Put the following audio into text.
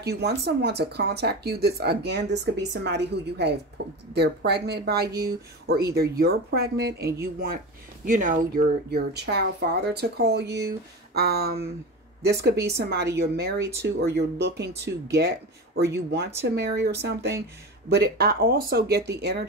You want someone to contact you. This, again, this could be somebody who you have, they're pregnant by you, or either you're pregnant and you want, you know, your child father to call you. This could be somebody you're married to, or you're looking to get, or you want to marry or something. But I also get the energy.